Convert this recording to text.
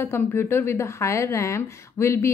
A computer with a higher RAM will be